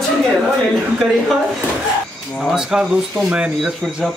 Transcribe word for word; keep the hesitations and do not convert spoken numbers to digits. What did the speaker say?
नमस्कार दोस्तों, मैं नीरज प्रजापति।